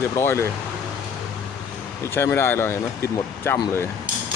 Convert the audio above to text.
รียบร้อยเลย นี่ใช้ไม่ได้เลยเห็นไหมกินหมดจ้ำเลย